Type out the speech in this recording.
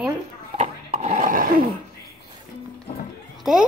This.